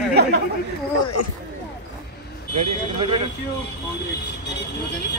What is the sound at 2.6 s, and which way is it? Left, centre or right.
Speech, right.